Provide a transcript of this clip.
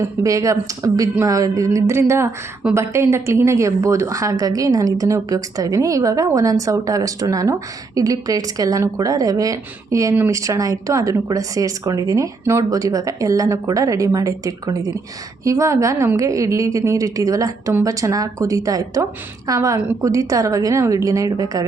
ಬೇಗ ಇದರಿಂದ ಬಟ್ಟೆಯಿಂದ ಕ್ಲೀನಾಗಿ ಎಬ್ಬೋದು. ಹಾಗಾಗಿ ನಾನು ಇದನ್ನೇ ಉಪಯೋಗಿಸ್ತಾ ಇದ್ದೀನಿ. ಇವಾಗ ಒಂದೊಂದು ಸೌಟಾಗಷ್ಟು ನಾನು ಇಡ್ಲಿ ಪ್ಲೇಟ್ಸ್ಗೆಲ್ಲನೂ ಕೂಡ ರವೆ ಏನು ಮಿಶ್ರಣ ಇತ್ತು ಅದನ್ನು ಕೂಡ ಸೇರಿಸ್ಕೊಂಡಿದ್ದೀನಿ. ನೋಡ್ಬೋದು, ಇವಾಗ ಎಲ್ಲನೂ ಕೂಡ ರೆಡಿ ಮಾಡಿ ಎತ್ತಿಟ್ಕೊಂಡಿದ್ದೀನಿ. ಇವಾಗ ನಮಗೆ ಇಡ್ಲಿಗೆ ನೀರು ಇಟ್ಟಿದ್ವಲ್ಲ, ತುಂಬ ಚೆನ್ನಾಗಿ ಕುದೀತಾ ಇತ್ತು. ಆವಾಗ ಕುದೀತಾ ಇರುವಾಗೆ ನಾವು ಇಡ್ಲಿನ ಇಡಬೇಕಾಗುತ್ತೆ.